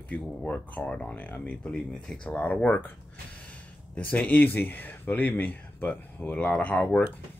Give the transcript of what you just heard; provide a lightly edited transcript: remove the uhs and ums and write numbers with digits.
If you work hard on it. I mean, believe me, it takes a lot of work. This ain't easy, believe me, but with a lot of hard work,